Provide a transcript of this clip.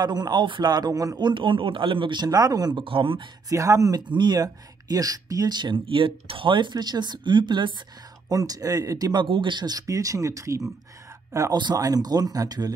Aufladungen und, und, und alle möglichen Ladungen bekommen. Sie haben mit mir ihr Spielchen, ihr teuflisches, übles und demagogisches Spielchen getrieben. Aus nur einem Grund natürlich.